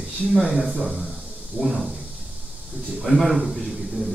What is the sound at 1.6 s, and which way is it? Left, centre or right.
Speech, right.